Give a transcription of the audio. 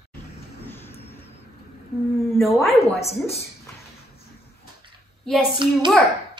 No, I wasn't. Yes, you were.